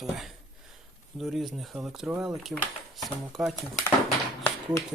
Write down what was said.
До різних електровеликів, самокатів, скутерів.